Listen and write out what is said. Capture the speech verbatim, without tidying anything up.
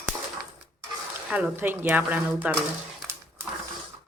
હાલો, થઈ ગયા, આપણાને ઉતાર લે.